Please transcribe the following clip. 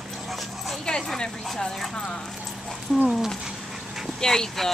Hey, you guys remember each other, huh? There you go.